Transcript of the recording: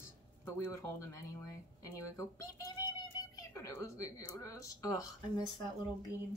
But we would hold him anyway, and he would go beep, beep, beep, beep, beep, beep, and it was the cutest. Ugh, I miss that little bean.